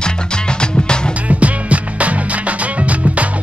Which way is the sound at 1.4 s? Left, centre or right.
Right.